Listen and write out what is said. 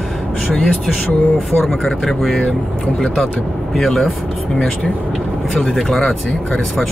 Și este și o formă care trebuie completată, PLF, se numește, un fel de declarație care se face.